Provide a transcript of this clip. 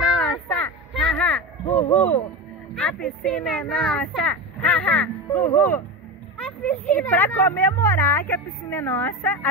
Nossa, haha, uhu. A piscina é nossa, haha, uhu. E pra comemorar que a piscina é nossa, a